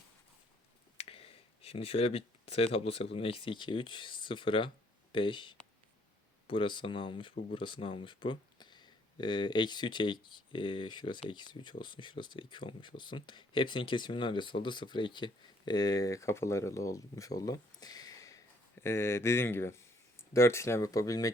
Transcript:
Şimdi şöyle bir sayı tablosu yapalım. Eksi 2, 3, 0'a 5. Burasını almış bu, burasını almış bu. Eksi 3'e şurası eksi 3 olsun, şurası da 2 olmuş olsun. Hepsinin kesiminin arası oldu. 0'a 2 kapalı aralığı olmuş oldu. Dediğim gibi 4 işlem yapabilmek.